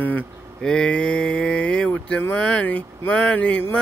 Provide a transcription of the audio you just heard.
Hey, with the money, money, money.